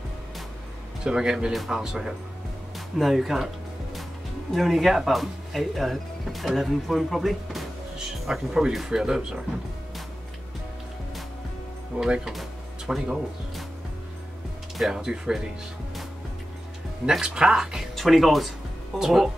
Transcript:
So if I get £1 million for him. No, you can't. You only get about 8, 11 for him probably. I can probably do 3 of those, I reckon. What they come with? 20 goals. Yeah, I'll do 3 of these. Next pack. 20 goals. Oh.